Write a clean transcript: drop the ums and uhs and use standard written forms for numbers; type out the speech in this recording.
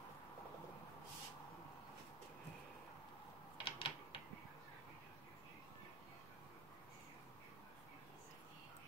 (no speech)